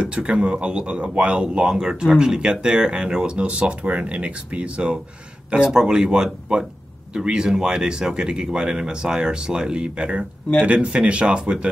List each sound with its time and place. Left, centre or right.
0.0 s speech: centre